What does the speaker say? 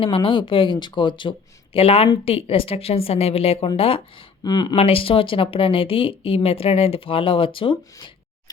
మనం ఉపయోగించుకోవచ్చు. ఎలాంటి రెస్ట్రిక్షన్స్ అనేవి లేకుండా మన ఇష్టం వచ్చినప్పుడు అనేది ఈ మెథడ్ అనేది ఫాలో అవ్వచ్చు.